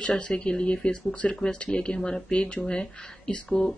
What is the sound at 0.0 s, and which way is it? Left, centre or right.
Speech, left.